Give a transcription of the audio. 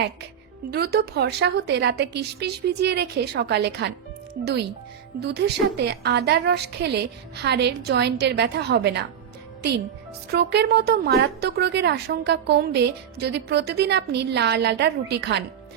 ১. দ্রুত ফর্সা হতে রাতে কিশমিশ ভিজিয়ে রেখে সকালে খান। ২. দুধের সাথে আদার রস খেলে হাড়ের জয়েন্টের ব্যথা হবে না। ৩. স্ট্রোকের মতো মারাত্মক রোগের আশঙ্কা কমবে যদি প্রতিদিন আপনি লাল আটার রুটি খান।